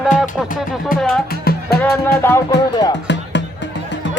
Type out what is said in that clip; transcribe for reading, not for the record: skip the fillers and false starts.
कुस्ती दिसू द्या, सगळ्यांना डाव करू द्या.